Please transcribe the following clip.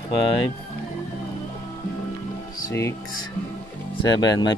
5, 6, 7. May